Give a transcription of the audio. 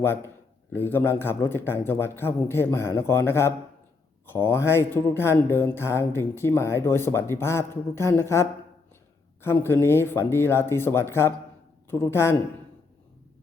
หวัด หรือกำลังขับรถจากต่างจังหวัดเข้ากรุงเทพมหานครนะครับ ขอให้ทุกๆท่านเดินทางถึงที่หมายโดยสวัสดิภาพทุกๆท่านนะครับ ค่ำคืนนี้ฝันดีราตรีสวัสดิ์ครับ ทุกๆท่าน